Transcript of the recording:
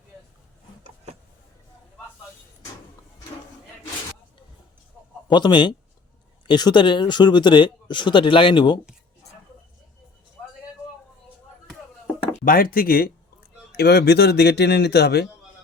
প্রথমে এই সুতার সুর ভিতরে সুতাটি লাগিয়ে নিব। বাহির থেকে এভাবে ভিতরের দিকে টেনে নিতে হবে।